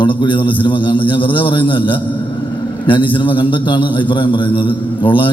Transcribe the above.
നുണക്കുഴി എന്നുള്ള സിനിമ കാണുന്നത് ഞാൻ വെറുതെ പറയുന്നതല്ല, ഞാൻ ഈ സിനിമ കണ്ടിട്ടാണ് അഭിപ്രായം പറയുന്നത്. കൊള്ളാം.